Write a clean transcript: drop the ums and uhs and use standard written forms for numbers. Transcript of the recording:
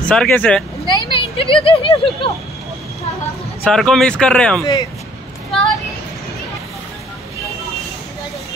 Sir कैसे? नहीं, मैं इंटरव्यू दे रही हूँ, रुको। सर को मिस कर रहे हैं हम। सॉरी।